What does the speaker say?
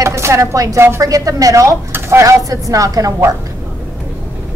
At the center point, don't forget the middle or else it's not going to work.